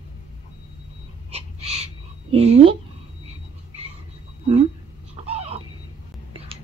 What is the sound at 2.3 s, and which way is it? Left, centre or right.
Speech, centre.